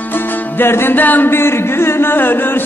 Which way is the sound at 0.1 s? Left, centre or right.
Left.